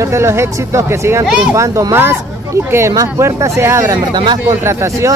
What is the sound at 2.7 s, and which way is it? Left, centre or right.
Speech, right.